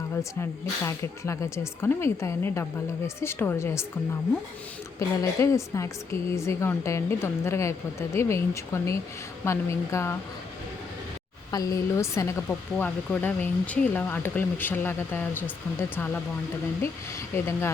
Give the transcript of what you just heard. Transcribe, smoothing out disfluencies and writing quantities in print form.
కావాల్సినన్ని ప్యాకెట్ లాగా చేసుకొని మిగతా అన్ని డబ్బాలో వేసి స్టోర్ చేసుకున్నాము. పిల్లలైతే స్నాక్స్కి ఈజీగా ఉంటాయండి, తొందరగా అయిపోతుంది. వేయించుకొని మనం ఇంకా పల్లీలు, శనగపప్పు అవి కూడా వేయించి ఇలా అటుకుల మిక్చర్ లాగా తయారు చేసుకుంటే చాలా బాగుంటుందండి. ఈ విధంగా.